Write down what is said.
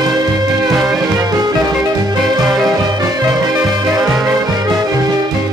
(no speech)